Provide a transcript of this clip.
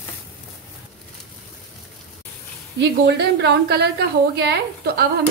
ये golden brown colour का हो गया है, तो अब हम